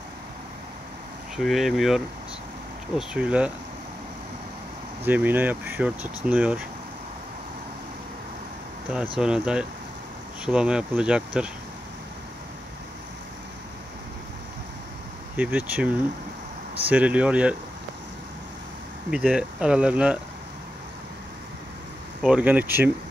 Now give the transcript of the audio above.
Suyu emiyor. O suyla zemine yapışıyor, tutunuyor. Daha sonra da sulama yapılacaktır. Hibrit çim seriliyor ya, bir de aralarına organik çim.